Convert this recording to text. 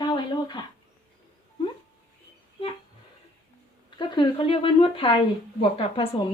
9 ไอโรค่ะ เนี่ย ก็คือเขาเรียกว่านวดไทยบวกกับผสม